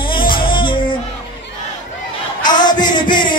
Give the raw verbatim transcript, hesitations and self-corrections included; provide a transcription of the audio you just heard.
Yeah. I be the bitty.